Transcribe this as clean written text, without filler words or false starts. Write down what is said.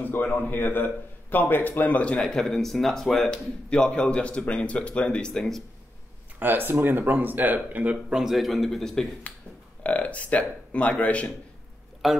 Going on here that can't be explained by the genetic evidence, and that's where the archaeology has to bring in to explain these things. Similarly, in the Bronze Age, when with this big steppe migration, and